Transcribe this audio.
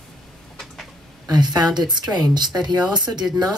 I found it strange that he also did not